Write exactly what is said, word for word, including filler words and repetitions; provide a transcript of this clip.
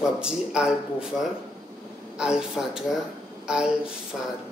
W ap di al-Goufa, al-Fatra, al-Fad.